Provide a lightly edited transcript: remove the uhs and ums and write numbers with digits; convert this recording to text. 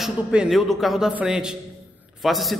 Do pneu do carro da frente. Faça esse